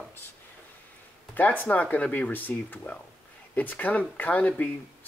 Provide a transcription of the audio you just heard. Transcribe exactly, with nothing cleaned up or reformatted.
That's not gonna be received well. It's gonna kind of be